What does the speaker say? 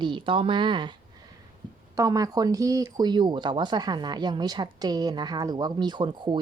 ต่อมาคนที่คุยอยู่แต่ว่าสถานะยังไม่ชัดเจนนะคะ หรือว่ามีคนคุย